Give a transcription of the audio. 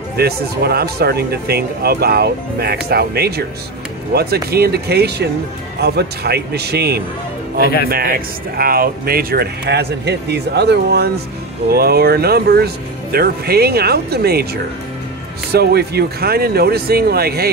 This is what I'm starting to think about maxed out majors. What's a key indication of a tight machine? A maxed out major. It hasn't hit. These other ones, lower numbers, they're paying out the major. So if you're kind of noticing like, hey,